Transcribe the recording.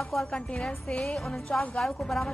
और कंटेनर से 49 गायों को बरामद।